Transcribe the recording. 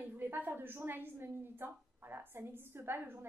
Il ne voulait pas faire de journalisme militant. Voilà, ça n'existe pas le journalisme.